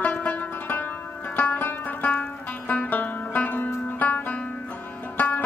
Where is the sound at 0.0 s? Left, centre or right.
Left.